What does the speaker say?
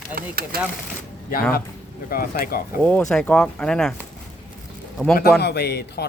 ไอ้นี่เก็บยัง ยังครับ แล้วก็ไส้กรอกครับ โอ้ใส่กรอกอันนั้นน่ะเอามงกวน มันต้องเอาไปทอด